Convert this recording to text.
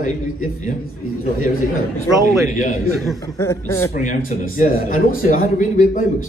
If he's not here, is he? No. Rolling. Yeah, spring out of this. Yeah, and also I had a really weird moment.